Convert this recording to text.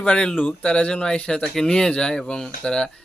পরিবারের লোক তারা যেন আইসা তাকে নিয়ে যায় এবং তারা।